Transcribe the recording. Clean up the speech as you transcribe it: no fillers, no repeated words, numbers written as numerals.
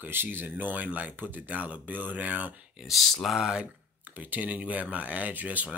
Because she's annoying, like put the dollar bill down and slide, pretending you have my address when